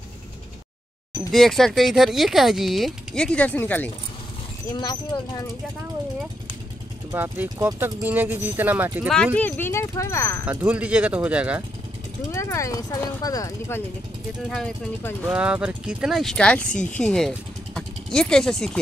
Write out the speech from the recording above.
देख सकते हैं इधर ये क्या है जी, ये किधर से निकालेंगे? ये माटी वाला धान इधर कहाँ हो है? तो बाप रे, कब तक बीनेगी जी इतना माटी के? माटी बीने के थोड़ा बा। हाँ, धूल दीजिएगा तो हो जाएगा। धुए का सब इनको निकल जाए, देखिए जितना धान इतना निकल जाए। बाप रे, कितना स्टाइल सीखी है। ये कैसे सीखी?